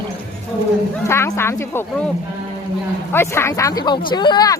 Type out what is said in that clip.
ช้าง 36 รูป โอ้ยช้าง 36 เชือก